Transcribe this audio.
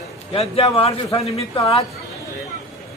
यांच्या वाढदिवसानिमित्त आज.